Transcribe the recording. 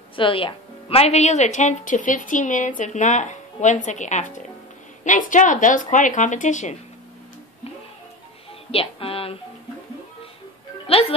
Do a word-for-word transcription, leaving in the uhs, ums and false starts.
So yeah, my videos are ten to fifteen minutes, if not one second after. Nice job, that was quite a competition. Yeah, um, let's